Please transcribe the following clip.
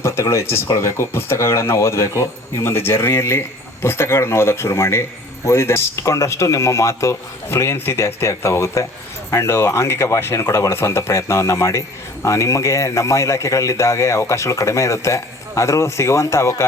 ಪತ್ರಗಳು ಹೆಚ್ಚಿಸ್ಕೊಳ್ಬೇಕು, ಪುಸ್ತಕಗಳನ್ನು ಓದಬೇಕು. ನಿಮ್ಮ ಒಂದು ಜರ್ನಿಯಲ್ಲಿ ಪುಸ್ತಕಗಳನ್ನು ಓದೋಕ್ಕೆ ಶುರು ಮಾಡಿ. ಓದಿದಷ್ಟಕೊಂಡಷ್ಟು ನಿಮ್ಮ ಮಾತು ಫ್ಲೂಯೆನ್ಸಿ ಜಾಸ್ತಿ ಆಗ್ತಾ ಹೋಗುತ್ತೆ. ಆ್ಯಂಡ್ ಆಂಗಿಕ ಭಾಷೆಯನ್ನು ಕೂಡ ಬಳಸುವಂಥ ಪ್ರಯತ್ನವನ್ನು ಮಾಡಿ. ನಿಮಗೆ ನಮ್ಮ ಇಲಾಖೆಗಳಲ್ಲಿದ್ದ ಹಾಗೆ ಅವಕಾಶಗಳು ಕಡಿಮೆ ಇರುತ್ತೆ, ಆದರೂ ಸಿಗುವಂಥ ಅವಕಾಶ.